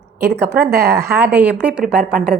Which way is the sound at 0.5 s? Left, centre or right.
Right.